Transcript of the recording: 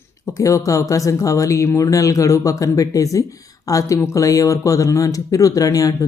ఒకే ఒక్క అవకాశం కావాలి, ఈ 3 నెలల గడువు పక్కన పెట్టేసి ఆస్తి ముక్కలు అయ్యే వరకు వదలను అని చెప్పి రుద్రాణి అంటుంది.